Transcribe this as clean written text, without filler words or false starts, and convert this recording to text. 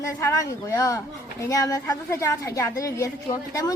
사람이고요. 왜냐하면 사도세자가 자기 아들을 위해서 죽었기 때문.